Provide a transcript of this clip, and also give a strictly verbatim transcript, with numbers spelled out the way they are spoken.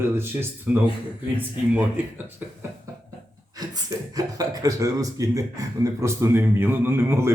Чисто на українській мові. Каже. Це, а каже, русські не, вони просто не вміли, ну не могли.